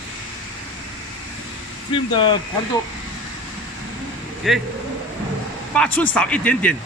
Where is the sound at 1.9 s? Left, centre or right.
Centre.